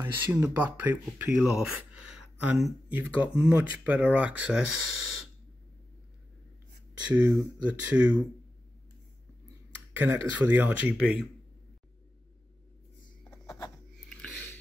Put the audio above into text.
I assume the back plate will peel off and you've got much better access to the two connectors for the RGB.